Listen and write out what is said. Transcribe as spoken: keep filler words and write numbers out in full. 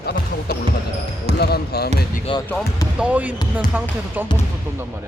까닥하고 딱 올라가잖아. 올라간 다음에 네가 점프 떠 있는 상태에서 점프슛을 쏜단 말이야.